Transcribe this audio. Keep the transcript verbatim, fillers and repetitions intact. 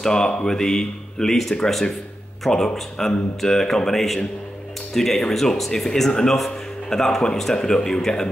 Start with the least aggressive product and uh, combination to get your results. If it isn't enough, at that point you step it up, you'll get a